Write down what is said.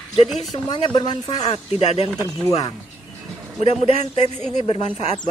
Jadi semuanya bermanfaat, tidak ada yang terbuang. Mudah-mudahan tips ini bermanfaat.